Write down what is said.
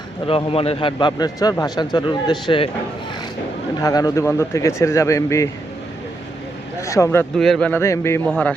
রহমানের হাট বাবনের চর ভাসানচরের উদ্দেশ্যে ঢাকা নদী বন্দর থেকে ছেড়ে যাবে এমবি সম্রাট 2-এর ব্যানারে এমবি মহারাষ্ট্র।